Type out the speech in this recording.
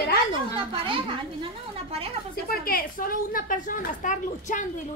No es una pareja, al final no es una pareja. Porque sí, porque solo una persona estar luchando y